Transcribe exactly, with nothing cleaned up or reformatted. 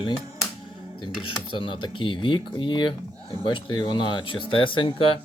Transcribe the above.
Тим більше це на такий вік її. І бачите, і вона чистесенька.